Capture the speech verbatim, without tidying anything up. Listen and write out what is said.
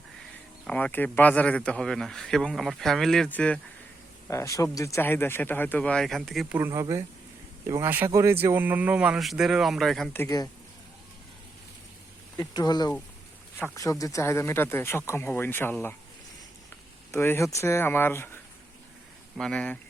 আমাকে বাজারে যেতে হবে না এবং আমার ফ্যামিলির যে সবজির চাহিদা সেটা হয়তো বা এখান থেকে পূরণ হবে। এবং আশা করি যে অন্য অন্য মানুষদেরও আমরা এখান থেকে একটু হলেও শাকসবজির চাহিদা মেটাতে সক্ষম হব ইনশাআল্লাহ। তো এই হচ্ছে আমার মানে।